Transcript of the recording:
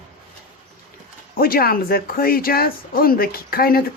Ocağımıza koyacağız. 10 dakika kaynadık.